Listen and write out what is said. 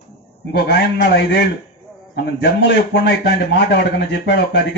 ఇంకొక ఆయన ఉన్నాడు 5 ఏళ్ళు, అతని జన్మలో ఎప్పుడున్నా ఇట్లాంటి మాట ఎవరికైనా చెప్పాడు ఒక అధికారి.